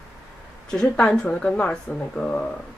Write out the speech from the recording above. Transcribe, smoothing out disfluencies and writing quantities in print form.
只是单纯的跟 NARS 那个。